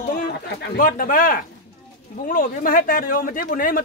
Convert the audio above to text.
Bung got na ba. Bung lo bi ma hai ta yo ma ti bu ne ma.